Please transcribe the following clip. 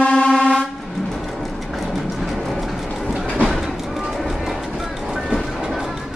(no speech)